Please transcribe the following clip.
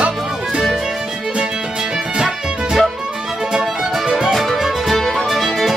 Up.